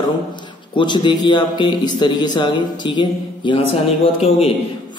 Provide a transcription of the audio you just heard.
रहा हूँ। कुछ देखिए आपके इस तरीके से आगे, ठीक है। यहां से आने के बाद क्या हो गए?